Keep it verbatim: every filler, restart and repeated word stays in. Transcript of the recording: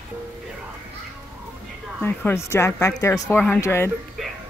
And of course, Jack back there is four hundred.